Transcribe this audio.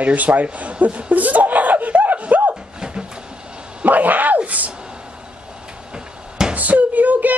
Spider, spider. My house! Soup, you okay?